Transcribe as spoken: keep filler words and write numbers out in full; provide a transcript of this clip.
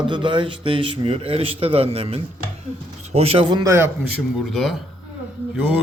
Tadı da hiç değişmiyor. Erişte de annemin. Hoşafını da yapmışım burada. Yoğurt.